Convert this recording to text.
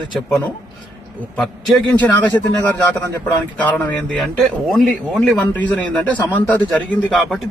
చెప్పను. ప్రత్యేకించి నాగచైతన్య గారి జాతకం చెప్పడానికి కారణం ఏంది అంటే only one reason ఏంటంటే సమంతది జరిగింది కాబట్టి.